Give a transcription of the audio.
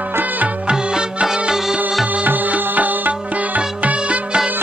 (no speech)